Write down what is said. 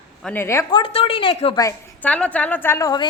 અને રેકોર્ડ તોડી નાખ્યો ભાઈ. ચાલો ચાલો ચાલો હવે.